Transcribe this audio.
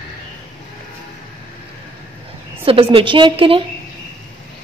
सब्ज़ मिर्ची ऐड करें।